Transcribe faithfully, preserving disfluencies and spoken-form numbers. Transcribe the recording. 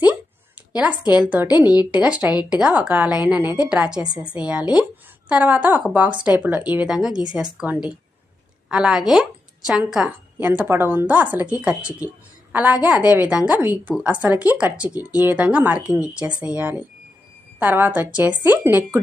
ఇలా స్కేల్ తోటి నీట్గా స్ట్రైట్గా ఒక లైన్ అనేది డ్రా చేసేసేయాలి. తర్వాత ఒక బాక్స్ టైపులో ఈ విధంగా గీసేసుకోండి. అలాగే చంక ఎంత పొడవు ఉందో అసలుకి ఖర్చుకి, అలాగే అదే విధంగా వీపు అసలుకి ఖర్చుకి ఈ విధంగా మార్కింగ్ ఇచ్చేసేయాలి. తర్వాత వచ్చేసి నెక్.